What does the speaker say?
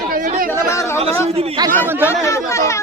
त्याला बाहेर लावलं. काय संबंध?